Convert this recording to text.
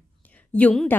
Dũng đặt.